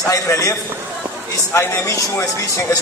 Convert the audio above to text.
Ein Relief ist eine Mischung zwischen.